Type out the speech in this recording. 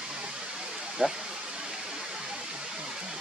ណា។